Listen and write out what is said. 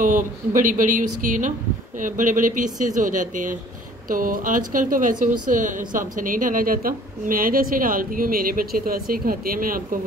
तो बड़ी बड़ी उसकी ना बड़े बड़े पीसेस हो जाते हैं। तो आजकल तो वैसे उस हिसाब से नहीं डाला जाता, मैं जैसे डालती हूँ, मेरे बच्चे तो ऐसे ही खाते हैं। मैं आपको।